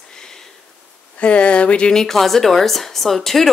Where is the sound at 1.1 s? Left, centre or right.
Left.